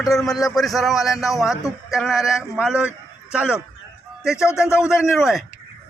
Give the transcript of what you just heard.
मधल्या परिसरावाल्यांना वाहतूक करणाऱ्या मालक चालक त्याच्यावर त्यांचा उदरनिर्वाह आहे.